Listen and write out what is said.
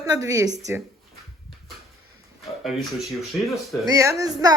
На 200. А він що, ще й вширь росте? Ну, я не знаю.